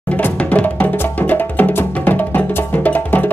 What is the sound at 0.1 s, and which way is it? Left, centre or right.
Music, left.